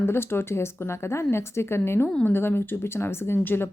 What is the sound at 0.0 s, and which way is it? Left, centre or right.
A woman's voice, left.